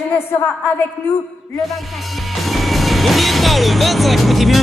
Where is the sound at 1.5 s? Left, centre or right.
Centre.